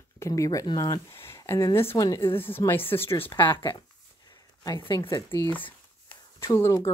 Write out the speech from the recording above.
Can be written on. And then this one, this is my sister's packet. I think that these two little girls.